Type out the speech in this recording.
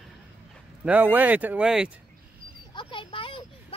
No, wait, wait. Okay, bye.